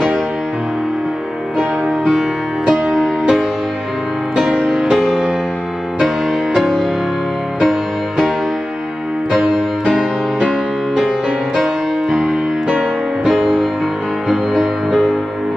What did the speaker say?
(no speech)